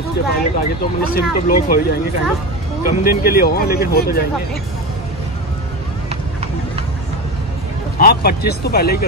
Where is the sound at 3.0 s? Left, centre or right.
Left.